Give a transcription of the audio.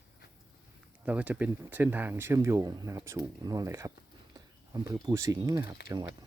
เราก็จะเป็นเส้นทางเชื่อมโยงนะครับสู่โน่นเลยครับ อำเภอภูสิงห์นะครับ จังหวัด